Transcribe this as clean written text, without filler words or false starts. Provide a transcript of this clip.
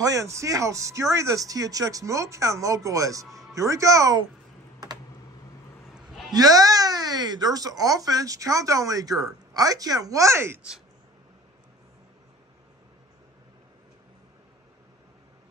Play and see how scary this THX Moocan logo is. Here we go. Yay! There's the all-finished countdown leaker. I can't wait!